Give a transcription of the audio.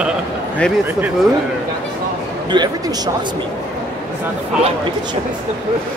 Maybe it's the food? Dude, everything shocks me. It's not the power. Pikachu.